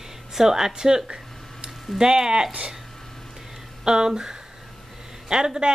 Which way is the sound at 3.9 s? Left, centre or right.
Right.